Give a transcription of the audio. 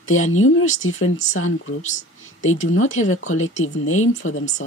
There are numerous different San groups. They do not have a collective name for themselves.